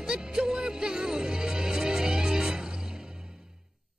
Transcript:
The doorbell.